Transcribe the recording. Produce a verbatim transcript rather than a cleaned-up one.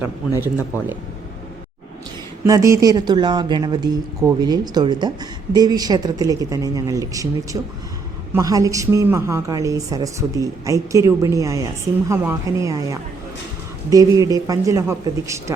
ഉണരുന്ന പോലെ. നദീതീരത്തുള്ള ഗണപതി കോവിലിൽ തൊഴുത് ദേവീക്ഷേത്രത്തിലേക്ക് തന്നെ ഞങ്ങൾ ലക്ഷ്യം വെച്ചു. മഹാലക്ഷ്മി, മഹാകാളി, സരസ്വതി ഐക്യരൂപിണിയായ സിംഹവാഹനയായ ദേവിയുടെ പഞ്ചലോഹ പ്രതിഷ്ഠ.